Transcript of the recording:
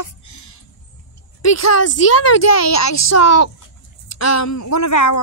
Because the other day I saw one of our